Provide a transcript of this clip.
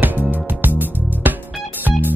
(no speech)